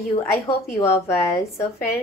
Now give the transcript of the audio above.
I hope you are well. So friends,